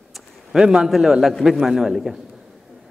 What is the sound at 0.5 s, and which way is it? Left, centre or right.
A man's voice, centre.